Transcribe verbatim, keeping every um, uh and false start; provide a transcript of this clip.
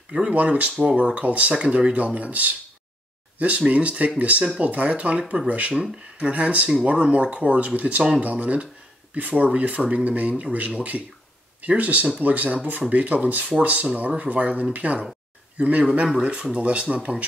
But here we want to explore what are called secondary dominants. This means taking a simple diatonic progression and enhancing one or more chords with its own dominant before reaffirming the main original key. Here's a simple example from Beethoven's Fourth Sonata for violin and piano. You may remember it from the lesson on punctuation.